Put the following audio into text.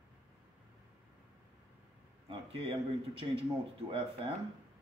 Okay, I'm going to change mode to FM.